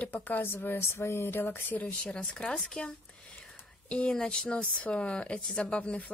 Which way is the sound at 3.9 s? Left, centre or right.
Centre.